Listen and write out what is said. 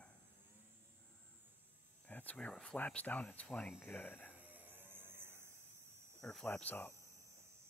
That's weird. It flaps down, it's flying good. Or flaps up.